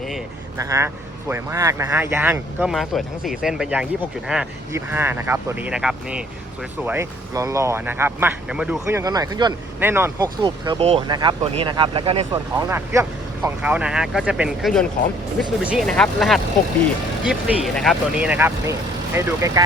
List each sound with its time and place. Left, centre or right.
0.6 s speech: centre
10.4 s speech: right
12.6 s speech: centre